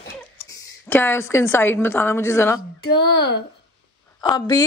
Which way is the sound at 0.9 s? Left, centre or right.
Centre.